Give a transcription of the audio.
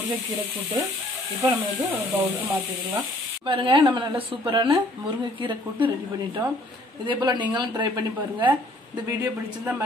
முருங்கைக்கீரை கூட்டு இப்போ நம்ம வந்து ஒரு பவுலுக்கு மாற்றிக்கலாம். பாருங்க, நம்ம நல்லா சூப்பரான முருங்கைக்கீரை கூட்டு ரெடி பண்ணிட்டோம். இதே போல் நீங்களும் ட்ரை பண்ணி பாருங்க. இந்த வீடியோ பிடிச்சிருந்தா.